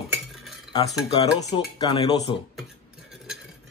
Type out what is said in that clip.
Azucaroso caneloso.